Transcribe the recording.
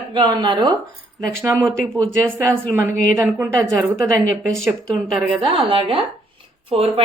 ఉన్నారు. దక్షిణామూర్తికి పూజ చేస్తే అసలు మనకి ఏదనుకుంటే అది జరుగుతుంది అని చెప్పేసి చెప్తూ ఉంటారు కదా, అలాగా 4.